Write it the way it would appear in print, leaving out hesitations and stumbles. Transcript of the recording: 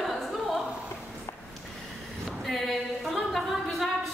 Biraz da o. Ama daha güzel bir